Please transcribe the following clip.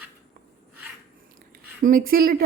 മിക്സിയിലിട്ട്.